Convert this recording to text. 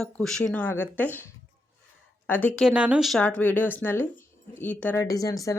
ಖುಷಿನೂ ಆಗುತ್ತೆ. ಅದಕ್ಕೆ ನಾನು ಶಾರ್ಟ್ ವೀಡಿಯೋಸ್ನಲ್ಲಿ ಈ ಥರ ಡಿಸೈನ್ಸನ್ನು.